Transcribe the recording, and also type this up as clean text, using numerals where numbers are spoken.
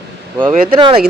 இப்போ எத்தனை நாளைக்கு?